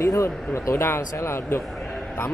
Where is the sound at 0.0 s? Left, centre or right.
Left.